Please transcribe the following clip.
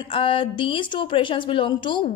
These two operations belong to